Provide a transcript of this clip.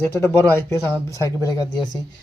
যেটা একটা বড় আইপিএস, আমার সার্কিট ব্রেকার দিয়েছি।